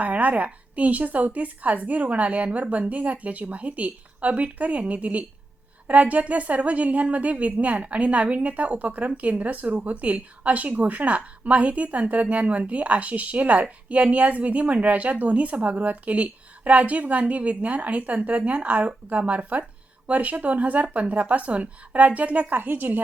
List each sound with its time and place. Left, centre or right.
0.0 s a woman's voice: right
22.5 s a woman's voice: right